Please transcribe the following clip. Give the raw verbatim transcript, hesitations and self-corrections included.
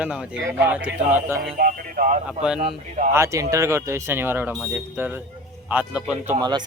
नाव ते. मग तिथून आता आपण आत एंटर करतोय शनिवारवाडामध्ये, तर आतलं पण तुम्हाला.